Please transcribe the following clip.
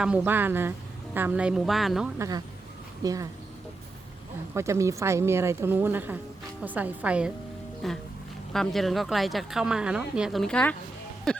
ามหมู่บ้านนะตามในหมู่บ้านเนาะนะคะ เนี่ยค่ะ ก็จะมีไฟมีอะไรตรงนู้นนะคะเขาใส่ไฟ นะความเจริญก็ไกลจะเข้ามาเนาะเนี่ยตรงนี้ค่ะ